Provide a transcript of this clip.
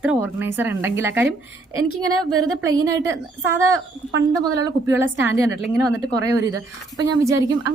Organiser ഉണ്ടെങ്കിൽ. കാര്യം എനിക്കിങ്ങനെ വെറുതെ പ്ലെയിനായിട്ട് സാധാ പണ്ട് മുതലുള്ള കുപ്പിയുള്ള സ്റ്റാൻഡ് കണ്ടിട്ടില്ല, ഇങ്ങനെ വന്നിട്ട് കുറേ ഒരു ഇത്. അപ്പോൾ ഞാൻ വിചാരിക്കും.